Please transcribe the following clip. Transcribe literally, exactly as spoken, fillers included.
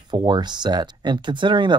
four set. And considering that